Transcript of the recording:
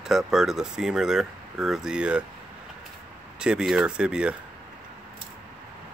Top part of the femur there, or of the tibia or fibia.